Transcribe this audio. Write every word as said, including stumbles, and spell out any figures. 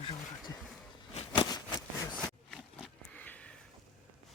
Вже вроді.